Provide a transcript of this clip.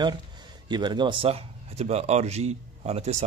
يبقى الإجابة الصح هتبقى RG على 9.